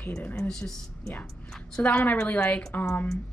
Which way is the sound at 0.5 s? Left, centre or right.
Centre.